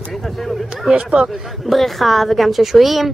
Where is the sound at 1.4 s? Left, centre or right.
Centre.